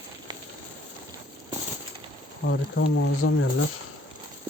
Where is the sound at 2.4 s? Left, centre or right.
Left.